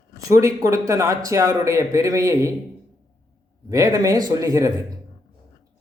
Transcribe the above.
சூடிக் கொடுத்த நாச்சியாருடைய பெருமையை வேதமே சொல்லுகிறது.